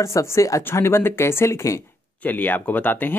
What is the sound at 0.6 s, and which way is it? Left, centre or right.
Speech, left.